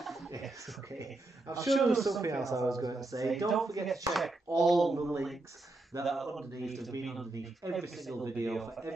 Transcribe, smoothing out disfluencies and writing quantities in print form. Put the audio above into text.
Yes, okay. I'm sure there was something else I was going to say. Don't forget to check all the links that are underneath, have been underneath every single video for every